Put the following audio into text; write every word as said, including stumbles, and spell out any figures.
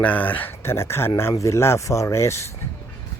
นาธนาคารน้ำวิลล่าฟอเรสต์